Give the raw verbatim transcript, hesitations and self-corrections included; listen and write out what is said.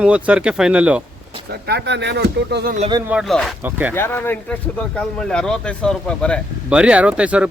ಮೂವತ್ತು ಸಾವಿರಕ್ಕೆ final. Sir, Tata Nano two thousand eleven ಮಾಡಲು. ಓಕೆ ಯಾರನ್ನ ಇಂಟ್ರೆಸ್ಟ್ ಇದ್ದವ್ರು ಕಾಲ್ ಮಾಡಲಿ. ಅರವತ್ತೈದು ಸಾವಿರ ರೂಪಾಯಿ ಬರೇ. ಬರೀ ಅರವತ್ತೈದು ಸಾವಿರ.